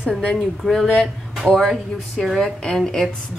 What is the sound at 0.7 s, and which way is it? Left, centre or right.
A woman's voice, centre.